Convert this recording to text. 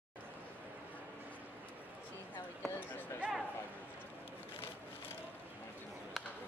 See how he does. That's 4 or 5 years.